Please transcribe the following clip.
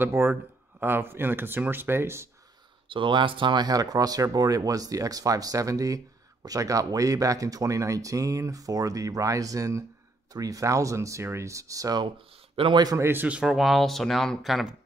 Motherboard in the consumer space. So the last time I had a Crosshair board, it was the X570, which I got way back in 2019 for the Ryzen 3000 series. So been away from ASUS for a while, so now I'm kind of